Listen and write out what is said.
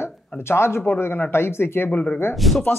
And charge போடுறதுக்கான type C cable இருக்கு. So first